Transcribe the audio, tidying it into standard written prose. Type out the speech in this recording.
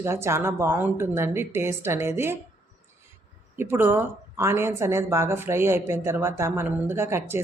చాలా బాగుంటుందండి టేస్ట్ అనేది. ఇప్పుడు ఆనియన్స్ అనేది బాగా ఫ్రై అయిపోయిన తర్వాత మనం ముందుగా కట్ చేసి.